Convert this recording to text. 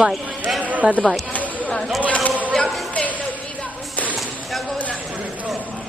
Bike. By the bike. Y'all can stay, no, leave that one. Y'all go in that corner.